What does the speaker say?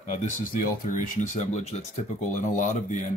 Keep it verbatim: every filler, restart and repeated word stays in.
Uh, this is the alteration assemblage that's typical in a lot of the